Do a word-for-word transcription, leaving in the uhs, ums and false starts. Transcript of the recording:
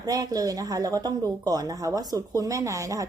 แรกเลยนะคะ เราก็ต้องดูก่อนนะคะ ว่าสูตรคูณแม่ไหนนะคะ